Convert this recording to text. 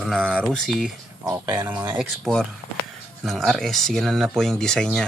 Na Rusi o kaya ng mga X4 ng RS, ganun na po yung design niya.